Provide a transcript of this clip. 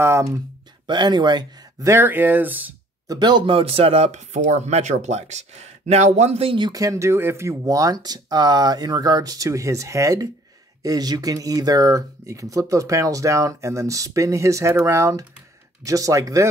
But anyway, there is the build mode setup for Metroplex. Now, one thing you can do if you want in regards to his head is you can flip those panels down and then spin his head around just like this.